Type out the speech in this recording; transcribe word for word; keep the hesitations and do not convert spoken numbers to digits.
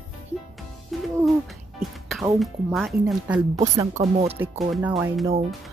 Hello. Ikaw ang kumain ng talbos ng kamote ko. Now I know.